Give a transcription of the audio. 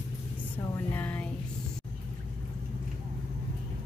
So nice.